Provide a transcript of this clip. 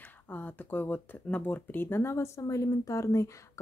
Такой вот набор приданого самый элементарный.